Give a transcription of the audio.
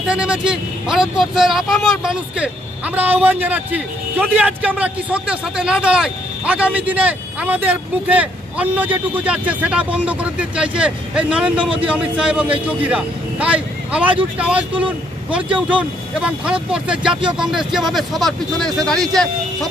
নেমেছি। ভারতবর্ষের আপামর মানুষকে আমরা আহ্বান জানাচ্ছি, যদি আজকে আমরা কৃষকদের সাথে না দাঁড়াই, আগামী দিনে আমাদের মুখে অন্ন যেটুকু যাচ্ছে সেটা বন্ধ করে দিতে চাইছে এই নরেন্দ্র মোদী, অমিত শাহ এবং এই যোগীরা। তাই আওয়াজ তুলুন, গর্জে উঠুন এবং ভারতবর্ষের জাতীয় কংগ্রেস যেভাবে সবার পিছনে এসে দাঁড়িয়েছে।